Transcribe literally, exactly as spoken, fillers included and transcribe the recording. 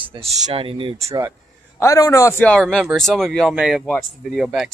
This shiny new truck. I don't know if y'all remember. Some of y'all may have watched the video back.